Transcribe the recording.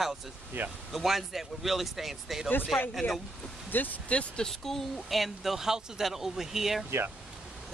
Houses. Yeah. The ones that were really staying stayed over there. This right here, this the school and the houses that are over here. Yeah.